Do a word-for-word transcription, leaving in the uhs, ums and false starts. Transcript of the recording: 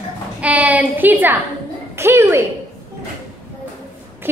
And pizza. Kiwi.